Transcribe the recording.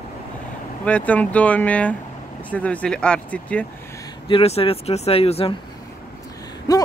В этом доме исследователь Арктики, герой Советского Союза. Ну,